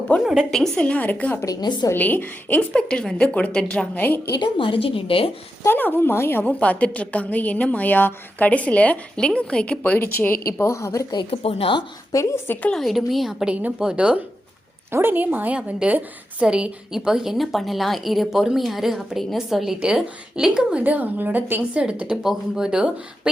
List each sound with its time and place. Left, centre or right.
0.1 s a woman's voice: centre
1.6 s a woman's voice: left
1.9 s a woman's voice: left
4.4 s a woman's voice: left
5.6 s a woman's voice: left
6.4 s a woman's voice: centre; by 11.0 s left
11.3 s a woman's voice: left
12.1 s a woman's voice: left
12.7 s a woman's voice: centre
13.5 s a woman's voice: centre
14.8 s a woman's voice: right
21.8 s a woman's voice: centre